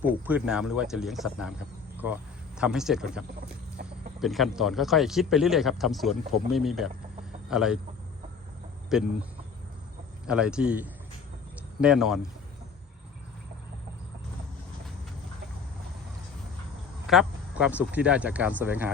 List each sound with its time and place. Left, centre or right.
0.0 s speech: centre
2.6 s speech: centre
3.8 s chicken: right
4.2 s speech: centre
8.9 s speech: centre
10.2 s speech: centre
17.1 s speech: centre